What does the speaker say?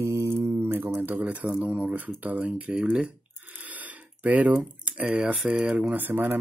Me comentó que le está dando unos resultados increíbles, pero hace algunas semanas.